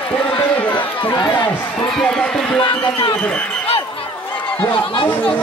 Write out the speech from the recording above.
Panitia bantu bilang dibantu ya. Ya,